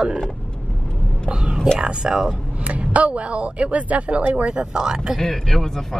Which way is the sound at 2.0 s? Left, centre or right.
Centre.